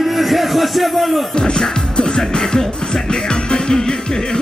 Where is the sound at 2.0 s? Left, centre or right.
Left.